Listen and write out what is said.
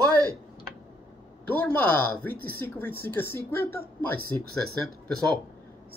Oi! Turma, 25, 25 é 50, mais 5, 60. Pessoal,